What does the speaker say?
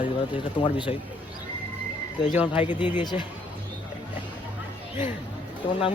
দিতে পারো, তো এটা তোমার বিষয়। তো এই যে আমার ভাইকে দিয়ে দিয়েছে। তোমার নাম?